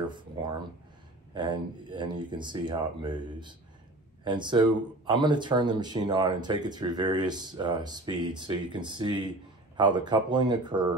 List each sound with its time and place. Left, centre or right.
1.3 s speech: centre